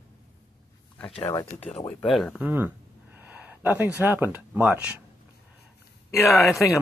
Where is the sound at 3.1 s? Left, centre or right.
Centre.